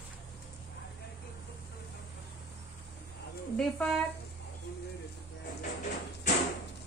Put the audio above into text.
Differ.